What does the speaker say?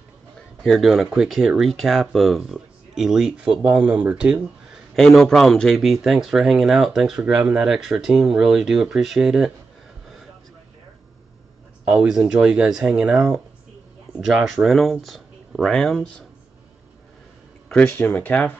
Here doing a quick hit recap of Elite Football number 2. Hey, no problem, JB. Thanks for hanging out. Thanks for grabbing that extra team. Really do appreciate it. Always enjoy you guys hanging out. Josh Reynolds, Rams. Christian McCaffrey.